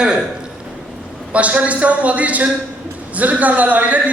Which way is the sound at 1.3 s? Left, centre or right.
Centre.